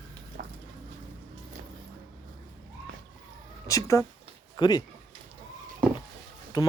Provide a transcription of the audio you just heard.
Çık lan. Gri. Duman.